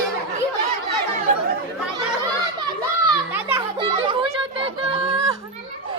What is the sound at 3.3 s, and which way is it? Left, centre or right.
Children playing, centre.